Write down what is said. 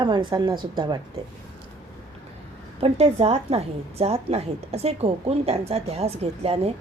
माणसांनासुद्धा वाटते. पण ते जात नाहीत, जात नाहीत असे घोकून त्यांचा ध्यास घेतल्याने.